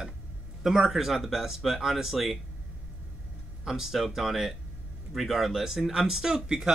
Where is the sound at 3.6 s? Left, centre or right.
Centre.